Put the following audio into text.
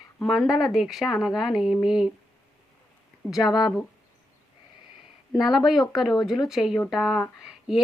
మండల దీక్ష అనగానేమి? జవాబు: 41 రోజులు చేయుట. ఏ